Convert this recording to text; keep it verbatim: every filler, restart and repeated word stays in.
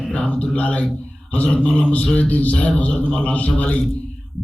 রহমতুল্লাহ আলাই, হজরত মাওলানা মুসলিউদ্দিন সাহেব, হজরত মাওলানা আশরাফ আলী।